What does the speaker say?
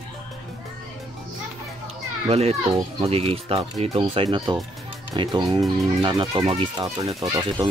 Bale ito, magiging stop. Itong side na to, itong nut na to, magiging stopper na to. Tapos itong